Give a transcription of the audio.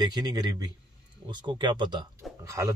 देखी नहीं गरीबी, उसको क्या पता हालत।